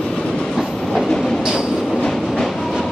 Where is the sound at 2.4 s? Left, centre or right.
Centre.